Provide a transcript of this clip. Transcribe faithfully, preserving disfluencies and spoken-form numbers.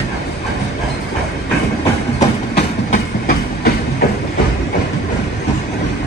(no speech)